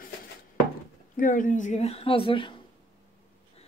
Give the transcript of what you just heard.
Gördüğünüz gibi hazır.